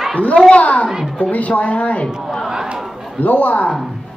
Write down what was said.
ระหว่างผมมี choice ให้ ระหว่าง